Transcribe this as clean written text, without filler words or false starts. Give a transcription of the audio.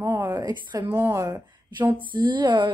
Extrêmement gentil.